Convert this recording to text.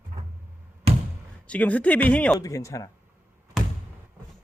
지금 스텝이 힘이 없어도 괜찮아.